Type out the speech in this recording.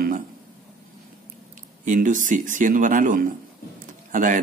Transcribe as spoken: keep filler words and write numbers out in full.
ഒന്ന് into C, C എന്ന് പറഞ്ഞാൽ ഒന്ന്. അതായത്.